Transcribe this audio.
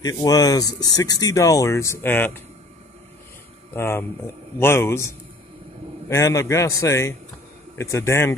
It was $60 at Lowe's, and I've got to say, it's a damn